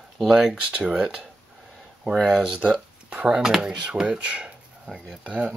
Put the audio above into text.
legs to it, whereas the primary switch, I get that.